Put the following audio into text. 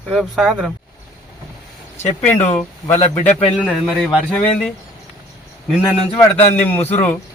రేపు సాయంత్రం. చెప్పిండు వాళ్ళ బిడ్డ పెళ్ళి ఉన్నది. మరి వర్షం ఏంది, నిన్న నుంచి పడుతుంది ముసురు.